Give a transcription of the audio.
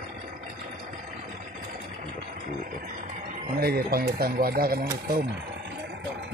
Ano yung pangitang gwada ka ng itom.